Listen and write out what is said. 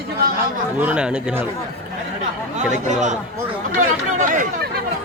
பூரண அனுகிரகம் கிடைக்குமாறு.